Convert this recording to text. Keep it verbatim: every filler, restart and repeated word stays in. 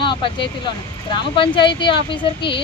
పంచాయతీలోను గ్రామ పంచాయతీ ఆఫీసర్కి.